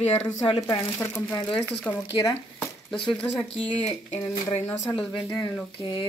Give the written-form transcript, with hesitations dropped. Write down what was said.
Ya reusable para no estar comprando estos como quiera. Los filtros aquí en Reynosa los venden en lo que